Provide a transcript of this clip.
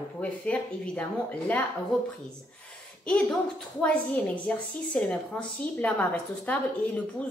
Vous pouvez faire évidemment la reprise. Et donc, troisième exercice, c'est le même principe, la main reste stable et le pouce.